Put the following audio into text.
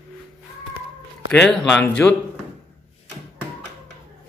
Oke, lanjut.